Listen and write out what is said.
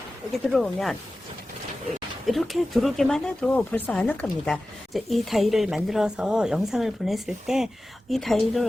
여기 들어오면 이렇게 들어오기만 해도 벌써 아늑합니다. 이 다이를 만들어서 영상을 보냈을 때 이 다이를